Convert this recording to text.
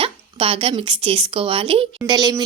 బాగా మిక్స్ చేసుకోవాలి. ఉండలేమి.